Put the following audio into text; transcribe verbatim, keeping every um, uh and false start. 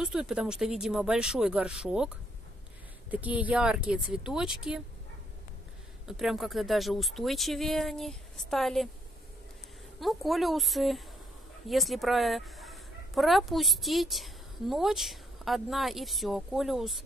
Чувствует, потому что, видимо, большой горшок. Такие яркие цветочки. Вот прям как-то даже устойчивее они стали. Ну, колеусы, если про... пропустить ночь одна и все, колеус.